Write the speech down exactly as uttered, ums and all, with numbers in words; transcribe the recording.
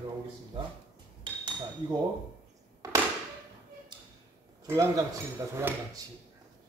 들어보겠습니다. 자, 이거 조향장치입니다. 조향장치.